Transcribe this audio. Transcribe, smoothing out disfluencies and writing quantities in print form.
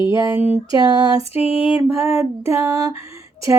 చ శ్రీర్భద్రా.